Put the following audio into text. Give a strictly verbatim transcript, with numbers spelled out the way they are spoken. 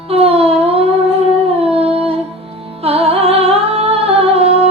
ಆ ಆ.